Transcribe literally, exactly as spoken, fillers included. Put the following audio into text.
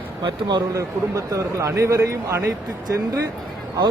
மற்றும் அவர்களுடைய குடும்பத்தவர்கள் அனைவரையும் அணைத்து சென்று.